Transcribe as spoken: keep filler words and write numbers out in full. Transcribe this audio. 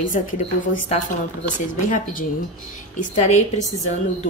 Aqui depois eu vou estar falando pra vocês bem rapidinho. Estarei precisando do